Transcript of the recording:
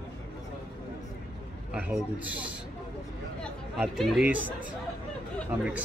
I hope it's at least I'm